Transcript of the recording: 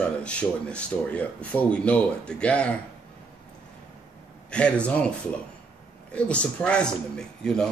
Try to shorten this story up. Before we know it, the guy had his own flow. It was surprising to me.